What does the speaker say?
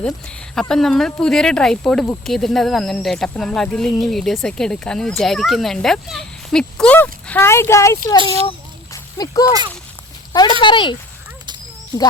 അപ്പം നമ്മൾ പുതിയൊരു ട്രൈപോഡ് ബുക്ക് ചെയ്തിട്ടുണ്ട്, അത് വന്നിട്ടുണ്ട് കേട്ടോ. അപ്പം നമ്മൾ അതിൽ ഇനി വീഡിയോസൊക്കെ എടുക്കാമെന്ന് വിചാരിക്കുന്നുണ്ട്. Miku hi guys പറയൂ. മിക്കു അവിടെ പറയ്.